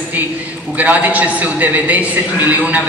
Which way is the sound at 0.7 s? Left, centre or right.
Right.